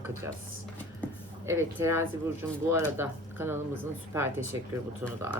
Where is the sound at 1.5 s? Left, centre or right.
Centre.